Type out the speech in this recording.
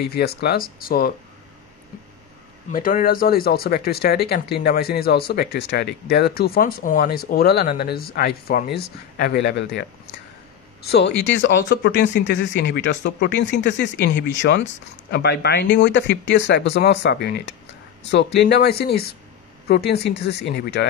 Previous class. So metronidazole is also bacteriostatic and clindamycin is also bacteriostatic. There are two forms, one is oral and another is IV form is available there. So it is also protein synthesis inhibitor. So protein synthesis inhibitions by binding with the 50S ribosomal subunit. So clindamycin is protein synthesis inhibitor.